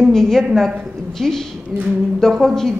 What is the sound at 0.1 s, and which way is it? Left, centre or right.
Speech, centre.